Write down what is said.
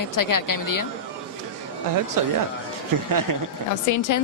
Take out Game of the Year? I hope so, yeah. I've seen 10.